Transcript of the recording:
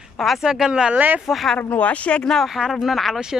Waxaa soo galnaa live, waxaa rabna waa sheegnaa, waxaa rabnana caloosha.